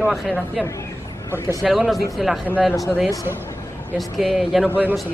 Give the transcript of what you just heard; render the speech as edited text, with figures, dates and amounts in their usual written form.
Nueva generación, porque si algo nos dice la agenda de los ODS es que ya no podemos seguir.